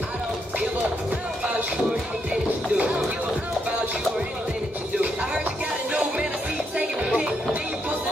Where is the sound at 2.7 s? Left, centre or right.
Right.